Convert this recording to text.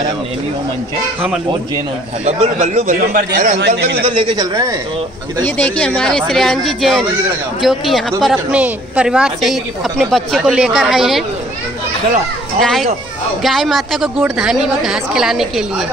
नेमी मंच है और जैन बल्लू बल्लू बल्लू, अरे अंकल को भी उधर लेके चल रहे हैं। ये देखिए हमारे श्रेयांश जी जैन जो कि यहाँ पर अपने परिवार सहित अपने बच्चे को लेकर आए हैं गाय माता को गुड़ धानी व घास खिलाने के लिए।